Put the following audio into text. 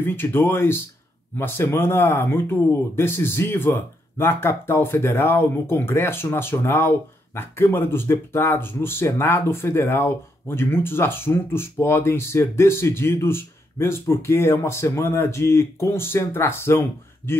2022, uma semana muito decisiva na capital federal, no Congresso Nacional, na Câmara dos Deputados, no Senado Federal, onde muitos assuntos podem ser decididos, mesmo porque é uma semana de concentração de